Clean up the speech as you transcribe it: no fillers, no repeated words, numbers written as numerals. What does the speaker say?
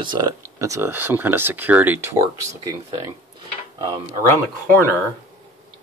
It's some kind of security Torx looking thing. Around the corner,